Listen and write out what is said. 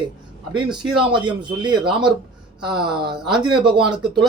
அப்படின்னு ஸ்ரீராமஜெயம் சொல்லி ராமர் ஆஞ்சநேய பகவானுக்கு.